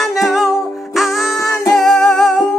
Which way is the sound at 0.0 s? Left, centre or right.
Centre.